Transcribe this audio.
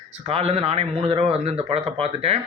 So காலையிலேருந்து நானே 3 தடவை வந்து இந்த படத்தை பார்த்துட்டேன்.